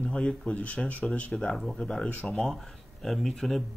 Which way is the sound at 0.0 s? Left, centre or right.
Centre.